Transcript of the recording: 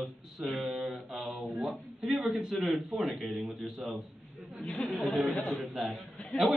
Sir, what? Have you ever considered fornicating with yourself? Have you ever considered that? At which